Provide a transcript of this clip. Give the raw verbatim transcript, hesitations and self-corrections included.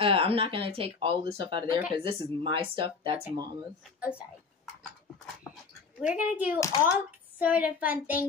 Uh, I'm not gonna take all the stuff out of there Okay. because this is my stuff. That's Mama's. Oh, sorry. We're gonna do all sort of fun things.